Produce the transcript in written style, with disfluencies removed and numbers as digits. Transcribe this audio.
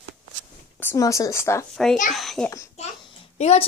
Most of the stuff, right? Yeah. You got.